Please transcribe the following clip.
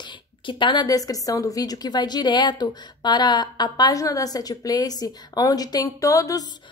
que tá na descrição do vídeo, que vai direto para a página da Set Place, onde tem todos